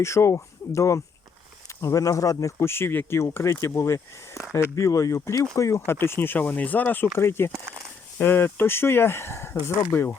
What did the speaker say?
Йшов до виноградних кущів, які укриті були білою плівкою, а точніше, вони й зараз укриті. То що я зробив?